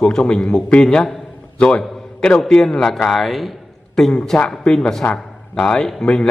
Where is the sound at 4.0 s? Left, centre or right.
Centre.